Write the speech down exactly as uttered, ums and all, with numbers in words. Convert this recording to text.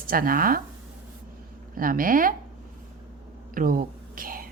S자나. 그 다음에 이렇게.